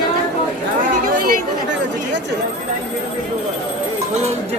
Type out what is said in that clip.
ওইদিকে ওই লাইনটা ঠিক আছে।